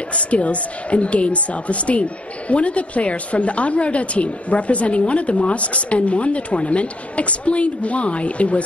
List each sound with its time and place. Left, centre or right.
0.1 s a woman's voice: left